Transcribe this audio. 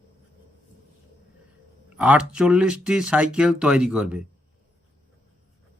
48টি cycle তৈরি করবে।